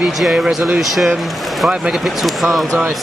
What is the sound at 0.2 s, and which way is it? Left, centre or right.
Speech, centre.